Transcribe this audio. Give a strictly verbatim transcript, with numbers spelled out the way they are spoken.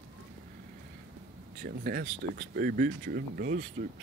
Gymnastics, baby, gymnastics.